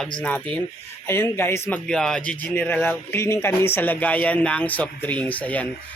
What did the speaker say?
Natin. Ayan guys, mag-general cleaning kami sa lagayan ng soft drinks. Ayan.